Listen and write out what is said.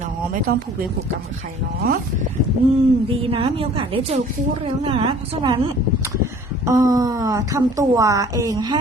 เนาะไม่ต้องผูกเวรผูกกรรมกับใครเนาะ ดีนะ มีโอกาสได้เจอคู่แล้วนะ เพราะฉะนั้น ทำตัวเองให้